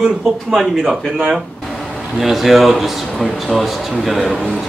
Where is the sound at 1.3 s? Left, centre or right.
Centre.